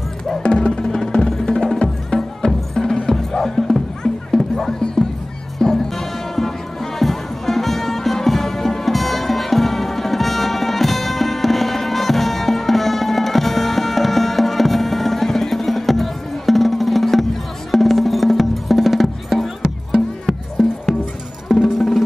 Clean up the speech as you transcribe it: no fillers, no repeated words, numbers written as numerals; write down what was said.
(no speech)